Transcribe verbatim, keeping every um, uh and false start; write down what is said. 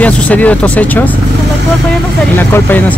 Habían sucedido estos hechos? En la Colpa ya no En la Colpa ya no.